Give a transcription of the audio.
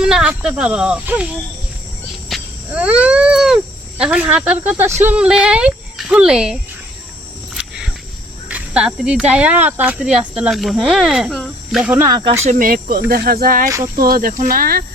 না হাঁটতে পারো। এখন হাঁটার কথা শুনলেই কুলে তাড়াতাড়ি যায়া তাড়াতাড়ি আসতে লাগবো। হ্যাঁ, দেখো না আকাশে মেঘ দেখা যায় কত, দেখো না।